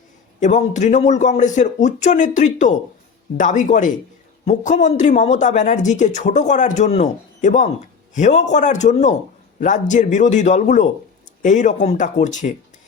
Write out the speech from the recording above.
এবং তৃণমূল কংগ্রেসের উচ্চ নেতৃত্ব দাবি করে মুখ্যমন্ত্রী মমতা ব্যানার্জিকে ছোট করার জন্য এবং হেয় করার জন্য রাজ্যের বিরোধী দলগুলো এই রকমটা করছে।